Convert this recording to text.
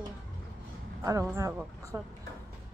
I don't have a cup.